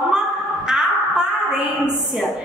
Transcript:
Aparência.